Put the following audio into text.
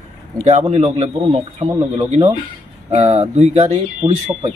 Hingke aboni loge loge borok nok thama loge loge no dui gari police sok pai.